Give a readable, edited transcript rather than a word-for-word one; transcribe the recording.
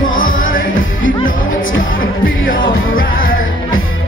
Morning, you know it's gonna be alright.